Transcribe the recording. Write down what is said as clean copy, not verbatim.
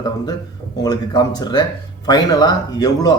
வந்து உங்களுக்கு காமிச்சிடுறேன். ஃபைனலாக எவ்வளோ